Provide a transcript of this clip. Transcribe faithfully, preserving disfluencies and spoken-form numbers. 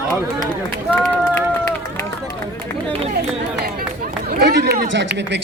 Ödüllerini takdim etmek.